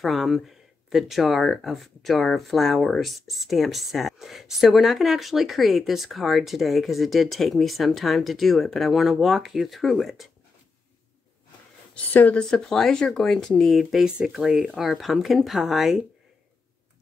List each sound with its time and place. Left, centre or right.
0.0 s speech: centre
12.1 s speech: left
12.4 s speech: centre
14.2 s speech: centre
14.8 s speech: centre